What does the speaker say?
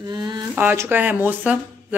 आ चुका है मौसम।